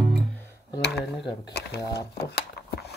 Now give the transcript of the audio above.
Og så kan jeg lige gøre knappe.